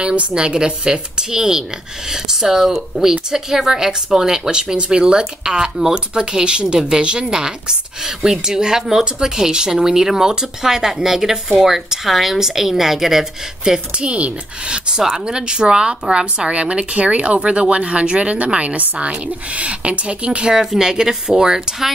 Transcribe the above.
Negative 15. So we took care of our exponent, which means we look at multiplication division next. We do have multiplication. We need to multiply that negative 4 times a negative 15. So I'm going to drop, or I'm sorry, I'm going to carry over the 100 and the minus sign, and taking care of negative 4 times